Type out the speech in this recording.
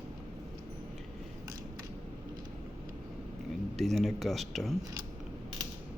ডিজাইনের কাজটা।